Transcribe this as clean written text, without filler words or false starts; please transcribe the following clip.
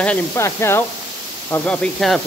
Heading back out, I've got to be careful.